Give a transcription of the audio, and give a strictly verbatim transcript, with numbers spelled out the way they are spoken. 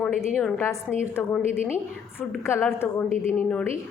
ತೊಗೊಂಡಿದ್ದೀನಿ, ಒಂದು ಗ್ಲಾಸ್ ನೀರು ತೊಗೊಂಡಿದ್ದೀನಿ, ಫುಡ್ ಕಲರ್ ತೊಗೊಂಡಿದ್ದೀನಿ ನೋಡಿ.